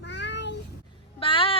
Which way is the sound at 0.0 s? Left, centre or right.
Left.